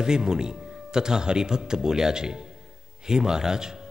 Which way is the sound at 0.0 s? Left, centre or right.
Right.